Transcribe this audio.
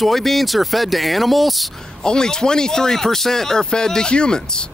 Soybeans are fed to animals. Only 23% are fed to humans.